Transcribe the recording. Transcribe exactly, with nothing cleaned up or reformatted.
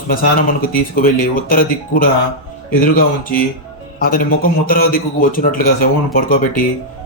శ్మశానమునకు తీసుకువెళ్ళి ఉత్తర దిక్కున ఎదురుగా ఉంచి అతని ముఖం ఉత్తర దిక్కుకు వచ్చినట్లుగా శవమును పడుకోబెట్టి.